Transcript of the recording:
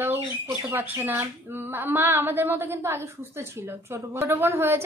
করতে পারছে না। মা আমাদের মতো কিন্তু আগে সুস্থ ছিল, ছোট বোন হয়েছে।